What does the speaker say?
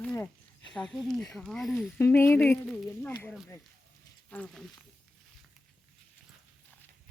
சகதி, காடு, மேடு. மேடு எல்லாம் போகிறோம் ஃப்ரெண்ட்ஸ். வாங்க ஃப்ரெண்ட்ஸ்.